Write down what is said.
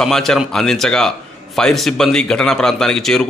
సమాచారం అందించగా ఫైర్ సిబ్బంది ఘటనా ప్రాంతానికి చేరుకుని.